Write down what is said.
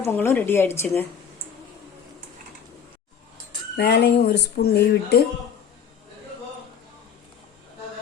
பொங்கலும் ரெடி ஆயிடுச்சுங்க. மேலேயும் ஒரு ஸ்பூன் நெய் விட்டு.